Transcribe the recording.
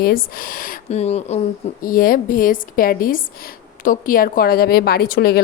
Veg pedis. তো কী আর করা যাবে, বাড়ি চলে গেলাম।